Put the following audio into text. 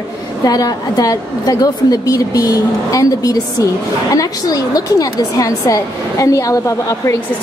That go from the B2B and the B2C. And actually, looking at this handset and the Alibaba operating system,